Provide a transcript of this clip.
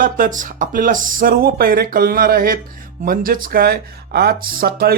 आपल्याला सर्व पैरे कळणार आहेत. म्हणजेच काय, आज सकाळी.